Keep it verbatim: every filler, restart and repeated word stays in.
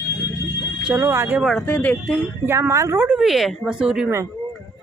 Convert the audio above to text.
चलो आगे बढ़ते हैं, देखते हैं। यहाँ माल रोड भी है मसूरी में।